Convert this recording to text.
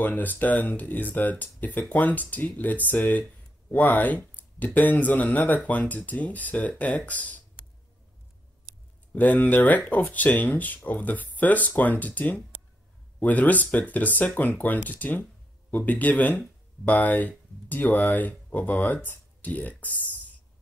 Understand is that if a quantity, let's say y, depends on another quantity, say x, then the rate of change of the first quantity with respect to the second quantity will be given by dy over what? Dx.